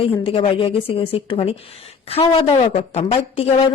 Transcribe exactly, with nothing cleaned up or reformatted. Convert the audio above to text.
এখান থেকে বাইরে গেছি গেছি একটুখানি খাওয়া দাওয়া করতাম। বাইর থেকে বাইরে।